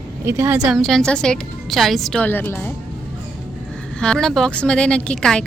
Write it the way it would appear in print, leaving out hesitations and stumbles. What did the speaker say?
इथे हा चमच्यांचा सेट 40 डॉलरला आहे. हा पूर्ण बॉक्समध्ये नक्की काय?